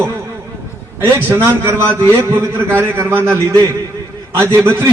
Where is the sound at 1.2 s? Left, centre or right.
Right.